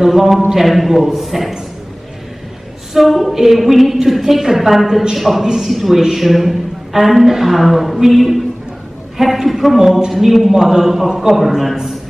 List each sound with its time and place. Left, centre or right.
0.0 s a man's voice: centre
2.9 s a woman's voice: centre
5.4 s a man's voice: centre
5.7 s a woman's voice: centre
10.5 s a man's voice: centre